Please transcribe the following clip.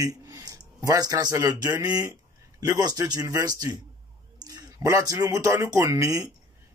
Vice chancellor jẹ́ ní Lagos State University. Bọ́lá Tinubu tó ní kò ní.